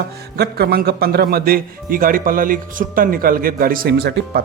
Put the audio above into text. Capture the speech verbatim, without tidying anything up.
गट क्रमांक पंधरामध्ये ही गाडी पळाली, सुट्टा निकाल घेत गाडी सेमीसाठी पात्र.